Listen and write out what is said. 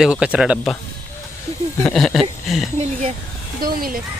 देखो कचरा डब्बा। मिल गया, दो मिले।